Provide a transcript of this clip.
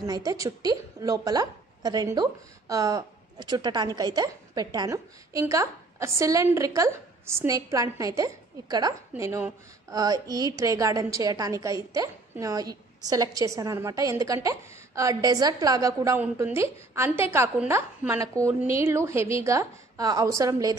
అయితే చుట్టి లోపల రెండు చుట్టటానికైతే పెట్టాను. ఇంకా సిలిండ్రికల్ స్నేక్ ప్లాంట్ని అయితే ఇక్కడ నేను ఈ ట్రే గార్డెన్ చేయటానికైతే సెలెక్ట్ చేశాను అనమాట. ఎందుకంటే డెజర్ట్ లాగా కూడా ఉంటుంది, అంతేకాకుండా మనకు నీళ్లు హెవీగా అవసరం లేదు.